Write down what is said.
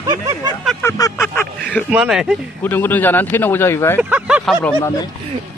माने गुदुं गुदुं जानानै थैनांगौ जाहैबाय खामब्रबनानै।